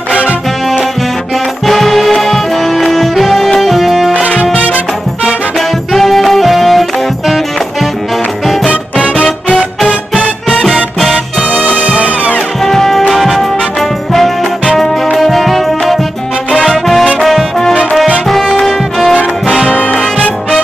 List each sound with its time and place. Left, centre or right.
0.1 s music: right
1.7 s music: centre
4.6 s music: right
5.6 s music: centre
9.8 s music: left
11.0 s music: centre
11.5 s music: right
12.6 s music: centre
13.1 s brass instrument: centre
15.1 s music: centre